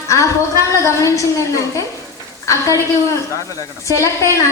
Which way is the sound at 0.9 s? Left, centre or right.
Left.